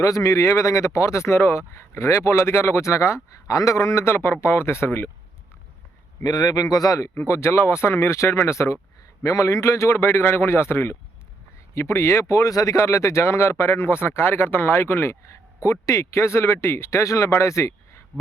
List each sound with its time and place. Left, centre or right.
0.0 s speech: left
4.0 s speech: left
6.2 s a man's voice: left
7.3 s speech: left
12.3 s speech: left